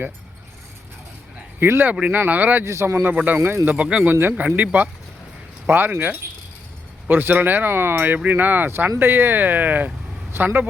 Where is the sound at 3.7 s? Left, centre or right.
Centre.